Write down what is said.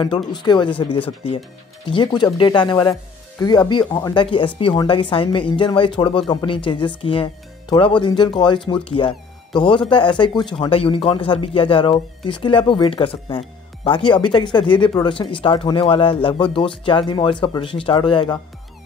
Control उसके वजह से भी दे सकती है। तो ये कुछ अपडेट आने वाला है, क्योंकि अभी होंडा की SP, Honda की साइन में इंजन वाइज थोड़ा बहुत कंपनी चेंजेस किए हैं, थोड़ा बहुत इंजन को और स्मूथ किया है। तो हो सकता है ऐसा ही कुछ होंडा यूनिकॉर्न के साथ भी किया जा रहा हो, इसके लिए आप लोग वेट कर सकते हैं। बाकी अभी तक इसका धीरे धीरे प्रोडक्शन स्टार्ट होने वाला है, लगभग 2 से 4 दिन में और इसका प्रोडक्शन स्टार्ट हो जाएगा।